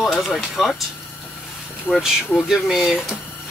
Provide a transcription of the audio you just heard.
As I cut, which will give me